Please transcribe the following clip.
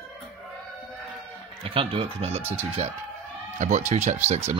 I can't do it because my lips are too chapped. I bought two chapsticks and